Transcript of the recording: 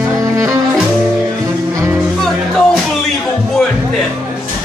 But don't believe a word then.